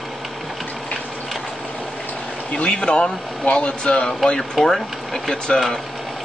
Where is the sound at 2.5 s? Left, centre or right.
Left.